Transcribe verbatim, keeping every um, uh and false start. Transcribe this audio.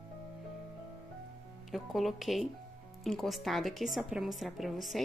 Eu coloquei encostado aqui só pra mostrar pra vocês.